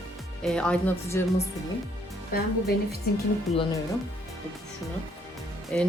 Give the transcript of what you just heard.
Aydınlatıcımı süreyim. Ben bu Benefit'inkini kullanıyorum. Bakın şunu.